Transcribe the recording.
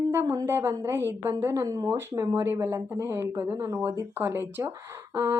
ಮುಂದೆ ಬಂದರೆ ಇದು ಬಂದು ನನ್ನ ಮೋಸ್ಟ್ ಮೆಮೊರೇಬಲ್ ಅಂತಲೇ ಹೇಳ್ಬೋದು, ನಾನು ಓದಿದ ಕಾಲೇಜು.